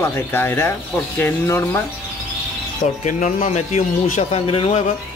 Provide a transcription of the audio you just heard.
Decaerá porque es normal, ha metido mucha sangre nueva.